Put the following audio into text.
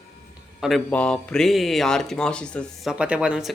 अरे बापरे, आरती मावशीचं चपात्या बनवायचं.